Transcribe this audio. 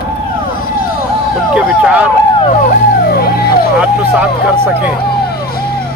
उनके विचार हम आत्मसात कर सकें।